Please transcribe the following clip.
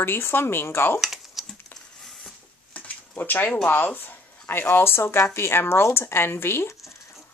Flamingo, which I love. I also got the Emerald Envy.